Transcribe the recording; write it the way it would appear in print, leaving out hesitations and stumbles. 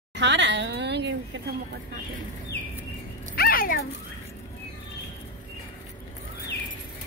ថតអើគេធ្វើមុខគាត់ថតទៀត។ អាឡំ។